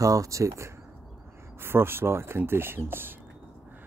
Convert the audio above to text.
Arctic frost-like conditions.